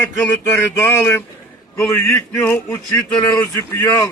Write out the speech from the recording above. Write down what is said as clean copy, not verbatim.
Плакали та ридали, коли їхнього учителя розіп'яли.